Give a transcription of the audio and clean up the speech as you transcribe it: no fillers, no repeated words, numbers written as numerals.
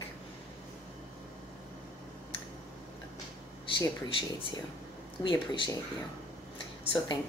She appreciates you. We appreciate you. So thank